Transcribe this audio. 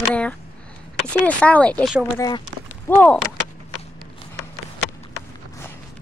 There. I see the satellite dish over there. Whoa.